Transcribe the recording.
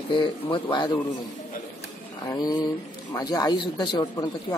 ते मत वाया दौडू नये. आणि माझी आईसुद्धा शेवटपर्यंत किंवा.